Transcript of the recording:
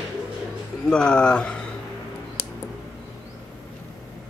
Ba.